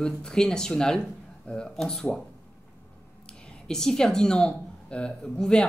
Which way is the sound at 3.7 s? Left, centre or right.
Centre.